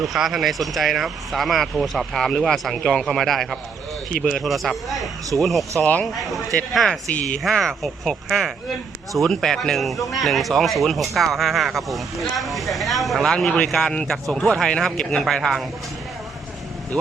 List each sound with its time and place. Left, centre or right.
0.0 s speech: centre
5.8 s speech: left
6.1 s speech: centre
7.1 s speech: left
7.5 s a man's voice: centre